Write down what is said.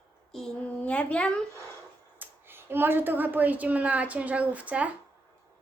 I nie wiem. I może trochę pojeździmy na ciężarówce.